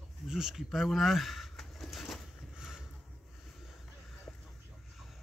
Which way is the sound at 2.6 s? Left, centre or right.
Centre.